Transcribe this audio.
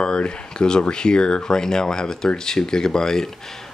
Card goes over here. Right now I have a 32 gigabyte.